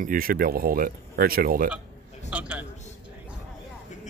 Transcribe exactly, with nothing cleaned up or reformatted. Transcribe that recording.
You should be able to hold it, or it should hold it. Okay.